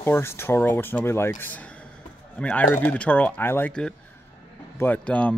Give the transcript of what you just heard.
Course, Toro, which nobody likes. I mean, I reviewed the Toro. I liked it. But